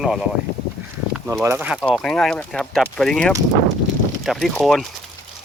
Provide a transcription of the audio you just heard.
หน่อลอย หน่อลอยแล้วก็หักออกง่ายๆครับจับไปอย่างนี้ครับ จับที่โคน